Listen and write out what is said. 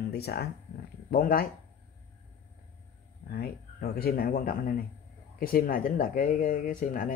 Tỷ xã bốn cái. Đấy. Rồi cái sim này quan trọng anh em này, cái sim này chính là cái sim này anh em.